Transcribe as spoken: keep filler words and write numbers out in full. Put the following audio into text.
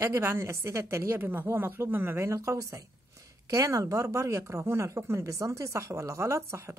أجب عن الأسئلة التالية بما هو مطلوب مما بين القوسين. كان البربر يكرهون الحكم البيزنطي، صح ولا غلط؟ صح.